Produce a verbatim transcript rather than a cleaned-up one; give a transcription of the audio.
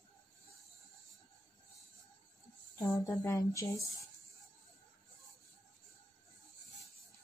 Draw the branches.